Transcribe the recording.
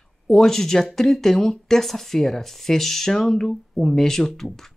Hoje, dia 31, terça-feira, fechando o mês de outubro.